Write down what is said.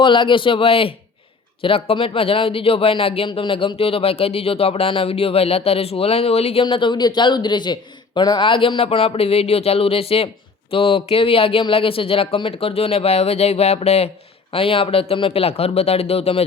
લાગે છે ભાઈ? જરાક કમેન્ટમાં જણાવી દીજો ભાઈ. ના ગેમ તમને ગમતી હોય તો ભાઈ કહી દીજો, તો આપણે આના વિડીયો ભાઈ લેતા રહીશું. ઓલી ગેમના તો વિડીયો ચાલુ જ રહેશે, પણ આ ગેમના પણ આપણી વિડીયો ચાલુ રહેશે. તો કેવી આ ગેમ લાગે છે જરા કમેન્ટ કરજો ને ભાઈ. હવે જઈ ભાઈ આપણે અહીંયા, આપણે તમને પેલા ઘર બતાડી દઉં તમે.